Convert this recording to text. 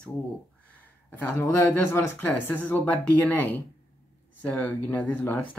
Or 1,000, although this one is close. This is all about DNA. So, you know, there's a lot of stuff.